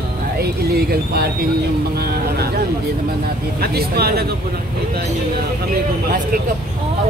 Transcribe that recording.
Ay, illegal parking yung mga ano dyan, hindi naman natitikitan. At least mahalaga po nakikita nyo na kami gumagalaw. Maski ka.